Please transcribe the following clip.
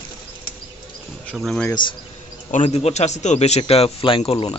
সব নেমে গেছে। অনেকদিন পর ছাড়ছি তো বেশি একটা ফ্লাইং করলো না।